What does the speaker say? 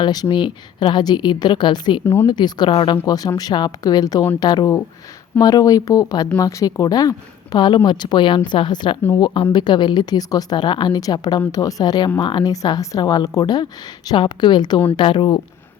లక్ష్మి, రాజీ ఇద్దరు కలిసి నూనె తీసుకురావడం కోసం షాప్కి వెళ్తూ ఉంటారు. మరోవైపు పద్మాక్షి కూడా పాలు మర్చిపోయాను సహస్ర, నువ్వు అంబిక వెళ్ళి తీసుకొస్తారా అని చెప్పడంతో సరే అమ్మా అని సహస్ర వాళ్ళు కూడా షాప్కి వెళ్తూ ఉంటారు.